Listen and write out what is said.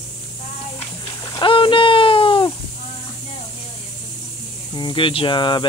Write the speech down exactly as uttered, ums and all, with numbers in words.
Bye. Oh Uh, no, Haley, it's no! Good job.